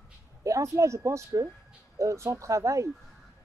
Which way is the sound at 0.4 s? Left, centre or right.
Right.